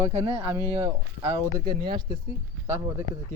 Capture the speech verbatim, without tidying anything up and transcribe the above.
এখানে আমি আর ওদেরকে নিয়ে আসতেছি, তারপর দেখতেছি কি।